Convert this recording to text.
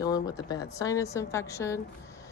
Dealing with a bad sinus infection.